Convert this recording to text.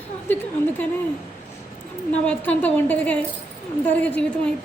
అందుకనే నా బతుకంతా ఒంటరిగా జీవితం.